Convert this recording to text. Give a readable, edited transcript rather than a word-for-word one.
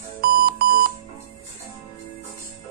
(no speech)